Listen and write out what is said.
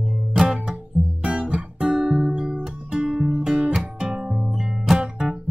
(no speech)